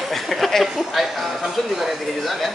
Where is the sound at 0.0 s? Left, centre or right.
Centre.